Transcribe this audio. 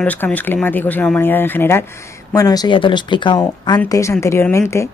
Los cambios climáticos y la humanidad en general. Bueno, eso ya te lo he explicado antes, anteriormente.